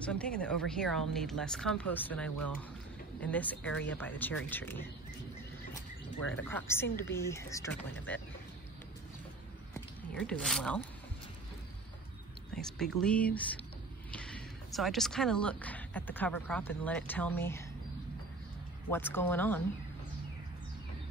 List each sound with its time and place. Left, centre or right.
0.0 s speech: centre
6.3 s speech: centre
9.8 s a sound: centre
12.5 s speech: centre
18.9 s speech: centre